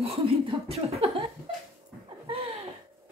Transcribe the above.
Moment of truth.